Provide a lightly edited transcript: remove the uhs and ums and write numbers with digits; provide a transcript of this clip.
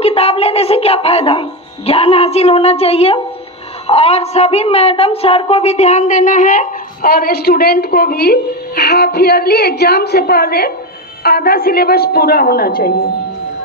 किताब लेने से क्या फायदा, ज्ञान हासिल होना चाहिए। और सभी मैडम सर को भी ध्यान देना है और स्टूडेंट को भी। Half yearly exam से पहले आधा सिलेबस पूरा होना चाहिए।